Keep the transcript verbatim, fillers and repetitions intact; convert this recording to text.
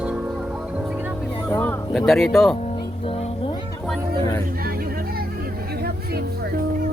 Ganda rito. Ayan. You help feed first.